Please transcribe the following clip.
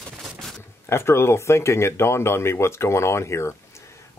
After a little thinking, it dawned on me what's going on here.